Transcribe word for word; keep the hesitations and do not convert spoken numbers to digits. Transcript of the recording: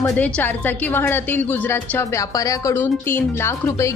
मध्ये चारचाकी वाहनातील गुजरातच्या व्यापाऱ्याकडून तीन लाख रुपये.